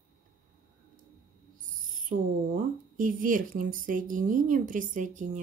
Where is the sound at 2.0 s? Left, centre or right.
Right.